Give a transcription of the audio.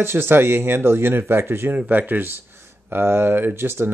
That's just how you handle unit vectors. Unit vectors are just a